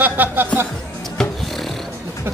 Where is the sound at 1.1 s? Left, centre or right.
Centre.